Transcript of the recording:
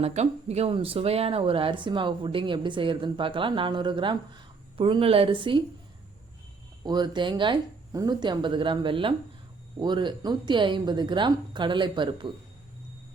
வணக்கம். மிகவும் சுவையான ஒரு அரிசி மாவு புட்டிங் எப்படி செய்கிறதுன்னு பார்க்கலாம். 400 கிராம் புழுங்கல் அரிசி, ஒரு தேங்காய், 350 கிராம் வெல்லம், ஒரு 150 கிராம் கடலை பருப்பு.